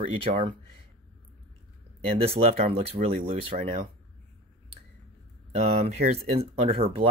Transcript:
For each arm. And this left arm looks really loose right now. Here's under her blouse.